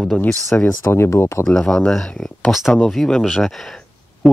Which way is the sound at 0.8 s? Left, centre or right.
Left.